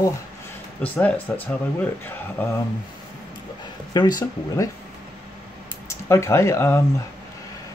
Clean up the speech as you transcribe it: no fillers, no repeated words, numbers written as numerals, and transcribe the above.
Is that. That's how they work. Very simple, really. Okay.